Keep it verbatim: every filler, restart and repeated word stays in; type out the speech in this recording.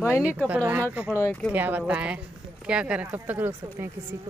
बहनी कपड़ा हमार कपड़ा है। क्या बताएं, क्या करें, कब तक रोक सकते हैं किसी को।